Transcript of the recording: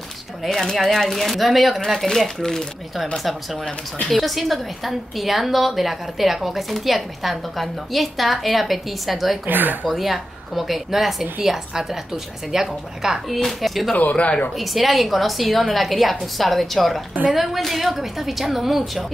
Por ahí era amiga de alguien. Entonces medio que no la quería excluir. Esto me pasa por ser buena persona. Yo siento que me están tirando de la cartera, como que sentía que me estaban tocando. Y esta era petiza, entonces como que la podía, como que no la sentías atrás tuya, la sentía como por acá. Y dije, siento algo raro. Y si era alguien conocido, no la quería acusar de chorra. Me doy vuelta y veo que me está fichando mucho.